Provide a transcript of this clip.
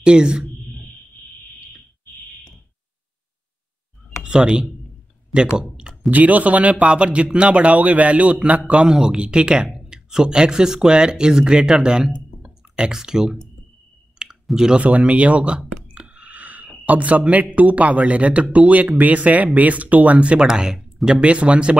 is, sorry देखो 0 से 1 में पावर जितना बढ़ाओगे वैल्यू उतना कम होगी, ठीक है। So x square is greater than x cube, 0 से 1 में ये होगा। अब सब में 2 पावर ले रहे हैं तो 2 एक बेस है, बेस 2 1 से बड़ा है, जब बेस 1 से